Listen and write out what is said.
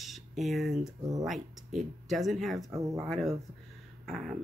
And light. It doesn't have a lot of